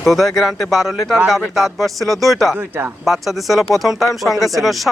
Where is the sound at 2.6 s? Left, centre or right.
Right.